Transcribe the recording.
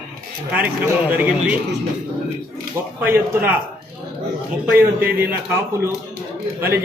కార్యక్రమం జరిగింది. గొప్ప ఎత్తున 30వ తేదీన కాపులు బలి.